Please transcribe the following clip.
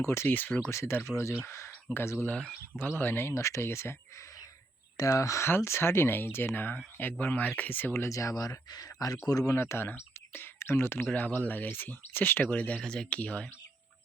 করছি, স্প্রে করছি, তারপরে যে গাছগুলা ভালো হয় নাই, নষ্ট হয়ে গেছে। তা হাল ছাড়ি নাই যে না একবার মার খেয়েছে বলে যে আবার আর করবো না তা না, আমি নতুন করে আবার লাগাইছি, চেষ্টা করে দেখা যায় কি হয়।